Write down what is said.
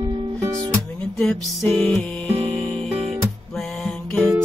Swimming in deep sea of blankets.